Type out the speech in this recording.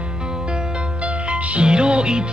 白い。